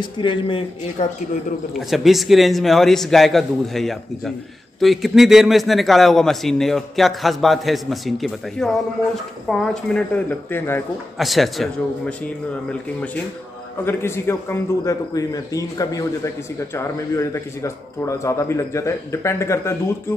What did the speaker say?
की रेंज में एक आध किलो इधर उधर। अच्छा, 20 की रेंज में। और इस गाय का दूध है ये आपकी का। तो ये कितनी देर में इसने निकाला होगा मशीन ने, और क्या खास बात है इस मशीन की, बताइए। ऑलमोस्ट 5 मिनट लगते हैं गाय को। अच्छा। जो machine, milking machine, अगर किसी का कम दूध है तो कोई में 3 का भी हो जाता है, किसी का 4 में भी हो जाता है, किसी का थोड़ा ज़्यादा भी लग जाता है, डिपेंड करता है दूध के।